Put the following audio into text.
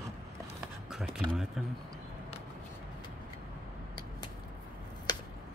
Crack him open.